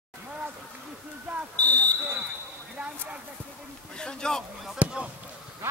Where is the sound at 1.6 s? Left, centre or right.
Left.